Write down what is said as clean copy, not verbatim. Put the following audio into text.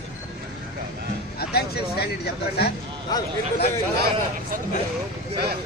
Attention standard చెప్తాను sir.